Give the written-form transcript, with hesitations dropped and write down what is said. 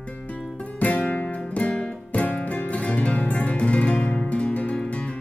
(no speech)